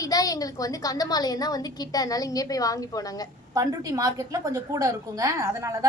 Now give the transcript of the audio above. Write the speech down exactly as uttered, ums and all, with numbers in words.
இதான் எங்களுக்கு வந்து கந்தமாலயம் தான் வந்து கிட்ட, அதனால இங்கே போய் வாங்கி போனாங்க. பண்ருட்டி மார்க்கெட்டில் கொஞ்சம் கூட இருக்குங்க, அதனால தான்.